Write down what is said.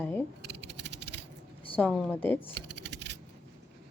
आहे सॉन्गमध्येच.